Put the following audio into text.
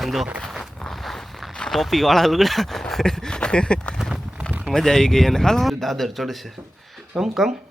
જો ટોપી વાળા લુગડા, મજા આવી ગઈ. અને હાલો, દાદર ચડશે. કમ કમ.